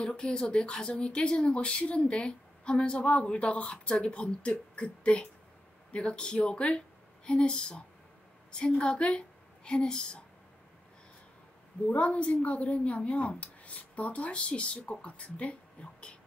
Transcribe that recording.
이렇게 해서 내 가정이 깨지는 거 싫은데 하면서 막 울다가 갑자기 번뜩 그때 내가 기억을 해냈어. 생각을 해냈어. 뭐라는 생각을 했냐면 나도 할 수 있을 것 같은데? 이렇게.